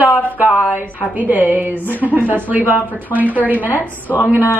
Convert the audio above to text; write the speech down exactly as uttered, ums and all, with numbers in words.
Stuff, guys. Happy days. Just leave on for twenty, thirty minutes. So I'm gonna